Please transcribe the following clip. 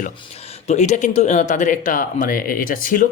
তো এটা কিন্তু তাদের একটা মানে এটা ছিল।